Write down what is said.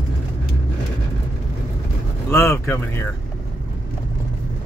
Love coming here.